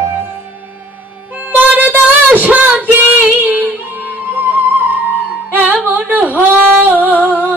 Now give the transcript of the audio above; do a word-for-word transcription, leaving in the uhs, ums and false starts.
মরদা সঙ্গী এমন হয়।